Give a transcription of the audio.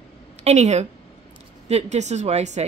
Anywho, this is why I say.